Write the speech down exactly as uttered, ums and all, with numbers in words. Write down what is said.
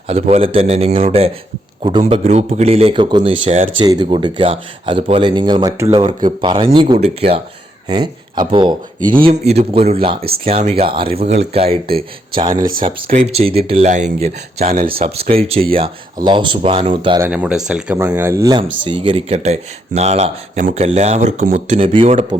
അതുപോലെ തന്നെ നിങ്ങളുടെ കുടുംബ ഗ്രൂപ്പുകളിലേക്കൊക്കെ ഒന്ന് ഷെയർ ചെയ്ത് കൊടുക്കുക. അതുപോലെ നിങ്ങൾ മറ്റുള്ളവർക്ക് പറഞ്ഞു കൊടുക്കുക. ഏ അപ്പോൾ ഇനിയും ഇതുപോലുള്ള ഇസ്ലാമിക അറിവുകൾക്കായിട്ട് ചാനൽ സബ്സ്ക്രൈബ് ചെയ്തിട്ടില്ല എങ്കിൽ ചാനൽ സബ്സ്ക്രൈബ് ചെയ്യുക. അള്ളാഹു സുബ്ഹാനഹു തആല നമ്മുടെ സൽക്കർമ്മങ്ങളെല്ലാം സ്വീകരിക്കട്ടെ. നാളെ നമുക്കെല്ലാവർക്കും മുത്തുനബിയോടൊപ്പം.